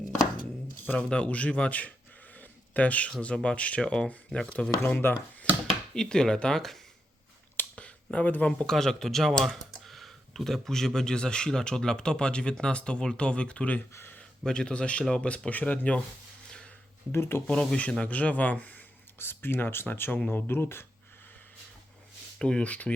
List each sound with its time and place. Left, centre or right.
0.9 s speech: centre
4.9 s speech: left
5.9 s speech: centre
7.5 s a sound: left
8.6 s speech: centre
13.9 s speech: left
14.2 s speech: centre
17.1 s speech: left
17.4 s speech: centre; by 20.8 s left
22.4 s speech: centre